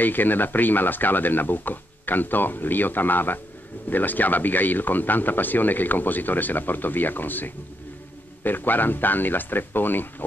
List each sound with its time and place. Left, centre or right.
0.0 s speech: left